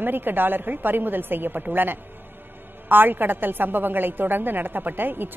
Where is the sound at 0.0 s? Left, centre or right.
Right.